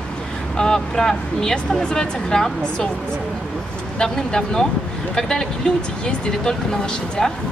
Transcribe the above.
Про место называется Храм Солнца. Давным-давно, когда люди ездили только на лошадях,